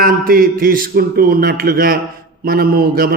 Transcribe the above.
తీసుకుంటూ ఉన్నట్లుగా మనము.